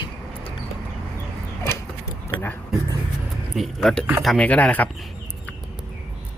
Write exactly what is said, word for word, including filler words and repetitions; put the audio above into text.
เดี๋ยวนะ นี่เราทำไงก็ได้นะครับ